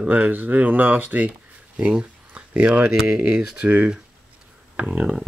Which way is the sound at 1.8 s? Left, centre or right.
Right.